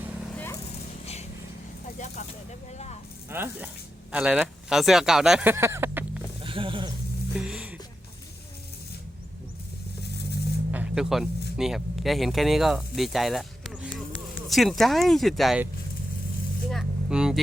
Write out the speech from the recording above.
เขาจะกลับเลยได้ไหมล่ะ ฮะ อะไรนะเขาเสื้อเก่าได้ อ่ะทุกคนนี่ครับแค่เห็นแค่นี้ก็ดีใจแล้ว ชื่นใจชื่นใจ จริงอ่ะ อืม.